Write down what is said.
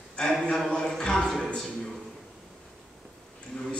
And we have a lot of confidence in you. And we